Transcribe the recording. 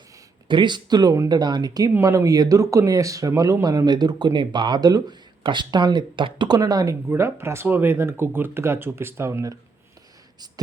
క్రీస్తులో ఉండడానికి మనం ఎదుర్కొనే శ్రమలు, మనం ఎదుర్కొనే బాధలు, కష్టాల్ని తట్టుకొనడానికి కూడా ప్రసవ వేదనకు గుర్తుగా చూపిస్తూ ఉన్నారు.